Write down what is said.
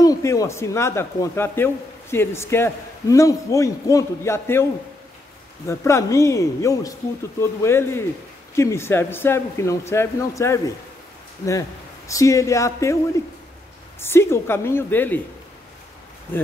Não tenho assim nada contra ateu, se eles querem, não vou em encontro de ateu. Para mim, eu escuto todo ele, que me serve, serve, o que não serve, não serve, né? Se ele é ateu, ele siga o caminho dele.